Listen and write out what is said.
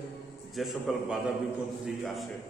যে সকল বাধা বিপত্তি আসে।